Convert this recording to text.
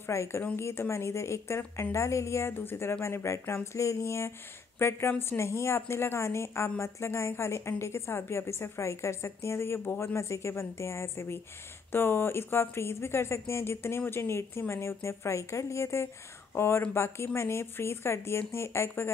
Fry करूँगी। तो मैंने इधर एक तरफ अंडा ले लिया है, दूसरी तरफ मैंने ब्रेड क्रम्स ले लिए हैं। ब्रेड क्रम्स नहीं आपने लगाने, आप मत लगाएं, खाली अंडे के साथ भी आप इसे फ्राई कर सकती हैं। तो ये बहुत मज़े के बनते हैं ऐसे भी। तो इसको आप फ्रीज़ भी कर सकते हैं। जितने मुझे नीड थी मैंने उतने फ्राई कर लिए थे और बाकी मैंने फ्रीज़ कर दिए थे। एग वगैरह।